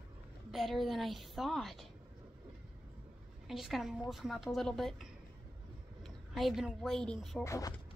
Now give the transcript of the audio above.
Better than I thought. I'm just gonna morph him up a little bit. I have been waiting for.